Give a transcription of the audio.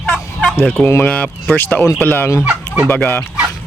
Dahil kung mga first taon pa lang, kumbaga.